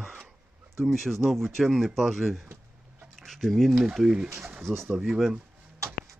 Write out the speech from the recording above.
Tu mi się znowu ciemny parzy z czym innym, tu ich zostawiłem.